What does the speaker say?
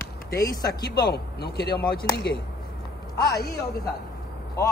Tem isso aqui bom, não querer o mal de ninguém. Aí, ó, gurizada. Ó.